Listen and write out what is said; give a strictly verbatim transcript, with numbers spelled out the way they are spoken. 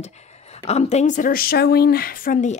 Um, things that are showing from the